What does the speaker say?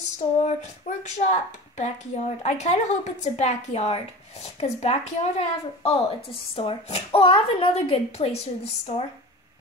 Store, workshop, backyard. I kind of hope it's a backyard, because backyard I have, oh, it's a store. Oh, I have another good place for the store.